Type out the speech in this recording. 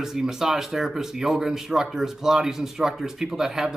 The massage therapists, the yoga instructors, Pilates instructors, people that have